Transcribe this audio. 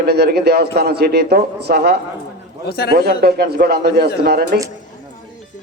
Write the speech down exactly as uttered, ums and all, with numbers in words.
జరిగింది. దేవస్థానం సిటీతో సహా భోజన టోకెన్స్ కూడా అందజేస్తున్నారండి.